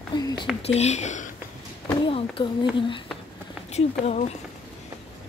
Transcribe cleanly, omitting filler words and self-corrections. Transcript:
And today we are going to go.